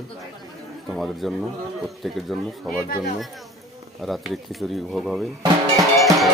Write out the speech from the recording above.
তোমাদের জন্য, প্রত্যেকের জন্য, সবার জন্য রাত্রে খিচুড়ি ভোগ হবে।